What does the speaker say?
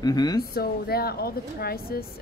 So there are all the prices.